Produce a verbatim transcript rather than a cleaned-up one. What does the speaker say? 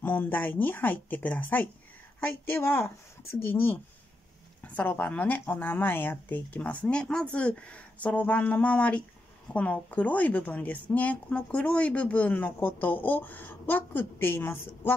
問題に入ってください。はい。では、次に、そろばんのね、お名前やっていきますね。まず、そろばんの周り、この黒い部分ですね。この黒い部分のことを枠って言います。枠。